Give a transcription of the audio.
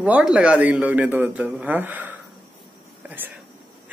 वाट लगा दी इन लोग ने तो, मतलब हाँ। अच्छा।